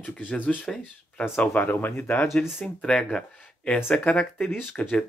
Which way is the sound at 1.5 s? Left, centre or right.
Left.